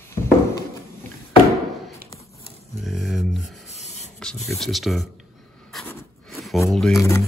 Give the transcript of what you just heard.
And looks like it's just a folding